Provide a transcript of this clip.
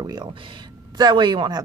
Wheel. That way you won't have